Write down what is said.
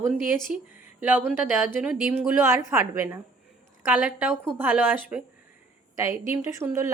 লবণ দিয়েছি, লবণটা দেওয়ার জন্য ডিমগুলো আর ফাটবে না, কালারটাও খুব ভালো আসবে, তাই ডিমটা সুন্দর।